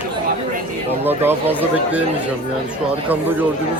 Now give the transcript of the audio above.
Vallahi daha fazla bekleyemeyeceğim. Yani şu arkamda gördüğünüz